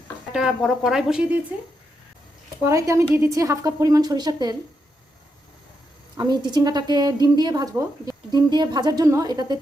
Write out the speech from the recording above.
একটা বড় কড়াই বসিয়ে দিয়েছি। কড়াইতে আমি দিয়ে দিচ্ছি হাফ কাপ পরিমাণ সরিষার তেল। আমি চিচিঙ্গাটাকে ডিম দিয়ে ভাজবো। ডিম দিয়ে ভাজার জন্য এটাতে